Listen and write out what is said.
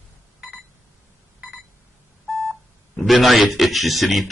ب knight H 3.